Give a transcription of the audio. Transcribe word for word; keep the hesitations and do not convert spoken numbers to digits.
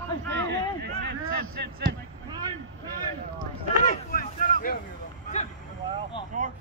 Hey, hey, hey, Sim, Sim, Sim, Sim. Time, time. Set up, boys, set up.